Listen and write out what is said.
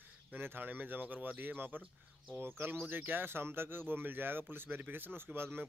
मैंने थाने में जमा करवा दिए वहाँ पर। और कल मुझे क्या है शाम तक वो मिल जाएगा पुलिस वेरिफिकेशन, उसके बाद मैं।